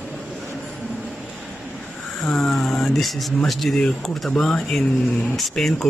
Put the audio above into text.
This is Masjid Qurtuba in Spain.